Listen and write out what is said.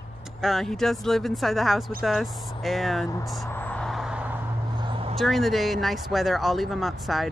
He does live inside the house with us, and during the day, nice weather, I'll leave him outside.